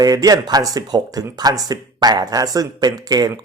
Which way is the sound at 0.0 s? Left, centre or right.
Right.